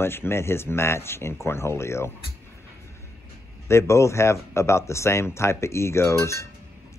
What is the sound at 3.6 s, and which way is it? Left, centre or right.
Speech, left.